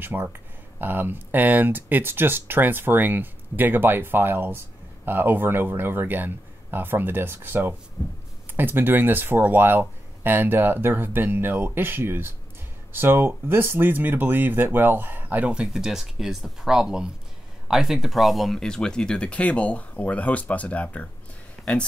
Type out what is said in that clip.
Benchmark. And it's just transferring gigabyte files over and over and over again from the disk. So it's been doing this for a while, and there have been no issues. So this leads me to believe that, well, I don't think the disk is the problem. I think the problem is with either the cable or the host bus adapter. And